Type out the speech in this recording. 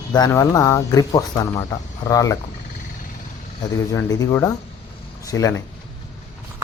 దానివలన గ్రిప్ వస్తుంది అన్నమాట రాళ్లకు. అది చూడండి, ఇది కూడా శిలనే.